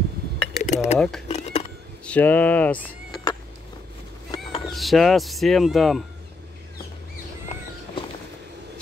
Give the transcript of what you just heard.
Так. Сейчас. Сейчас всем дам.